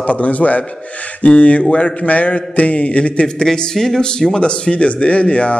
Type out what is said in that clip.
Padrões web. E o Eric Meyer ele teve três filhos, e uma das filhas dele, a